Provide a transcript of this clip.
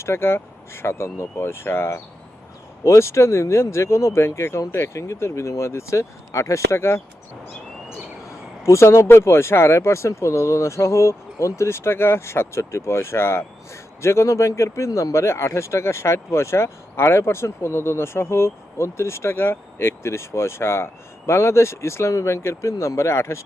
টাকা 57 পয়সা। Western union যে কোনো ব্যাংক অ্যাকাউন্টে 1 রিঙ্গিতের বিনিময়ে দিচ্ছে 28 টাকা 95 পয়সা, 2.5% প্রণোদনা সহ 29 টাকা 67 পয়সা। যে কোনো ব্যাংকের পিন নাম্বারে 28 টাকা 60 পয়সা, 2.5% প্রণোদনা সহ 29 টাকা 31 পয়সা। বাংলাদেশ ইসলামী ব্যাংকের পিন নাম্বারে 28।